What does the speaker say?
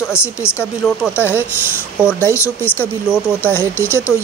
80 piece का भी लोट होता है और 250 पीस का भी लोट होता है, ठीक है। तो।